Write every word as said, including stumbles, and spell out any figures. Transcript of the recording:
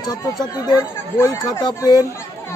ছাত্রছাত্রীদের বই, খাতা, পেন।